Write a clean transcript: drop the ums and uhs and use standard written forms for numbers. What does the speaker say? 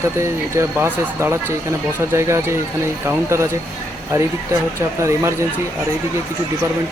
এটা বাস এসে দাঁড়াচ্ছে, এখানে বসার জায়গা আছে, এখানে কাউন্টার আছে। আর এই দিকটা হচ্ছে আপনার এমার্জেন্সি। আর এইদিকে কিছু ডিপার্টমেন্ট।